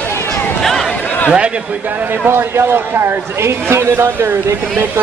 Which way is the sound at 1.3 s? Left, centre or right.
Right.